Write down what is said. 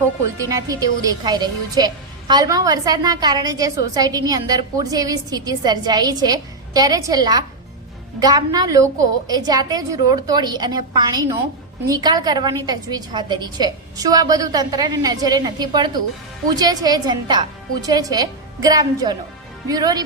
ખુલતી નથી તેવું દેખાઈ રહ્યું છે. હાલમાં વરસાદના કારણે જે સોસાયટીની અંદર પૂર જેવી સ્થિતિ સર્જાઈ છે, ત્યારે છેલ્લા ગામના લોકો એ જાતે જ રોડ તોડી અને પાણીનો નિકાલ કરવાની તજવીજ હાથ ધરી છે. શું આ બધું તંત્રને નજરે નથી પડતું? પૂછે છે જનતા, પૂછે છે ગ્રામજનો. બ્યુરો.